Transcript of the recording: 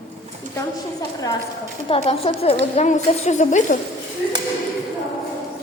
І там ще ця краска. Ну так, там все це, от там все забито.